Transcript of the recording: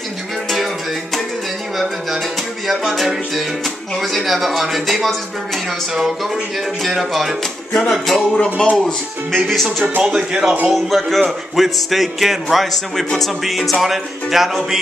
Can do it real big, bigger than you ever done it. You be up on everything. Hoes ain't never on it. Dave wants his burrito, so go and get him, get up on it. Gonna go to Moe's, maybe some Chipotle, get a whole wrecker with steak and rice, and we put some beans on it. That'll be